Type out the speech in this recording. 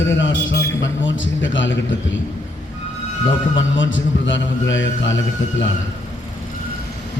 രാഷ്ട്രം മൻമോഹൻ സിംഗിന്റെ കാലഘട്ടത്തിൽ, ഡോക്ടർ മൻമോഹൻ സിംഗ് പ്രധാനമന്ത്രിയായ കാലഘട്ടത്തിലാണ്.